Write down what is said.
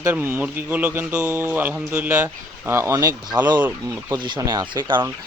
আমাদের মুরগিগুলো কিন্তু আলহামদুলিল্লাহ অনেক ভালো পজিশনে আছে, কারণ।